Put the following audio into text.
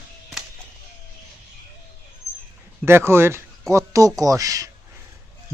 দেখো এর কত কষ।